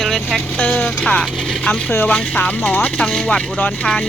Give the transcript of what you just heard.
จริญแทรกเตอร์ค่ะอำเภอวังสามหมอจังหวัดอุดรธานี